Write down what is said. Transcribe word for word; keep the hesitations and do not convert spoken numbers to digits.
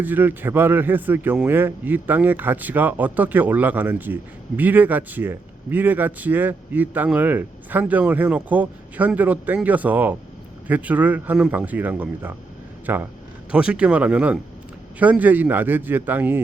를 개발을 했을 경우에 이 땅의 가치가 어떻게 올라가는지 미래 가치에 미래 가치에 이 땅을 산정을 해놓고 현재로 땡겨서 대출을 하는 방식이란 겁니다. 자, 더 쉽게 말하면은 현재 이 나대지의 땅이